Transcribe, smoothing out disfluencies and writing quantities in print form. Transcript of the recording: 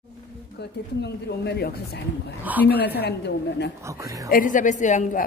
그 대통령들이 오면 여기서 자는 거야. 유명한 사람들 오면은. 아, 그래요? 엘리자베스 여왕도.